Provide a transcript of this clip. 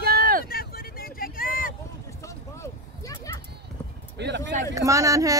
Put that foot in there, Jacob. Come on, Angel.